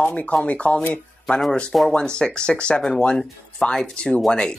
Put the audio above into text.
Call me, call me, call me. My number is 416-671-5218.